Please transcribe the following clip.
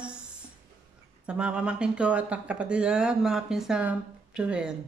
Sa mga pamangkin ko at ang kapatid at mga pinsan tsuhin.